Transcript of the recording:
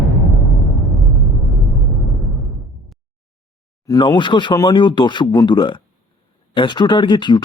নমস্কার সম্মানীয় দর্শক বন্ধুরা, অ্যাস্ট্রো টার্গেট।